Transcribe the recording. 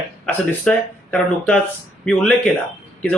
असं दिसतंय. कारण नुकताच मी उल्लेख केला की.